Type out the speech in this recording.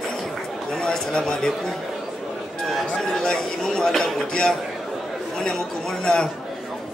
Jama'a, assalamu alaikum. To, alhamdulillah, mun wa Allah godiya, muna muku murna.